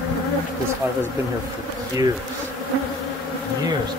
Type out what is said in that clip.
This hive has been here for years. Years.